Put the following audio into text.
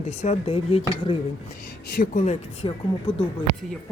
79 гривень. Ще колекція, кому подобається, є.